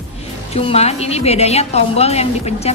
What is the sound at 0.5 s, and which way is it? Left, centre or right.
A woman's voice, centre.